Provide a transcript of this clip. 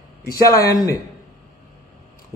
Ishara ya nne.